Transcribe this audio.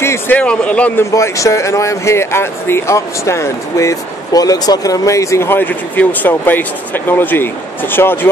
Hughes here, I'm at the London Bike Show and I am here at the Upstand with what looks like an amazing hydrogen fuel cell based technology to charge you